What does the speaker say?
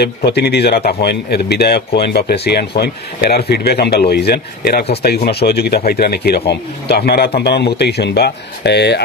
প্রতিনিধি যারা থাকেন, বিধায়ক কইন বা প্রেসিডেন্ট কইন, error feedback আমরা লই যেন এরার কাছ থেকে কোনো সহযোগিতা পাইতরা নাকি রকম। তো আপনারা তান্তানোর মুখ থেকে শুনবা।